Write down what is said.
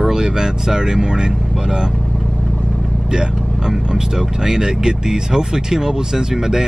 Early event Saturday morning, but yeah, I'm stoked. I need to get these. Hopefully T-Mobile sends me my damn